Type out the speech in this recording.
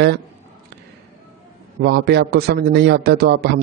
है, वहाँ पे आपको समझ नहीं आता है तो आप हम।